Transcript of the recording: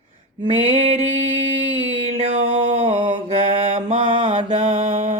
Mary ലോകമാതാ.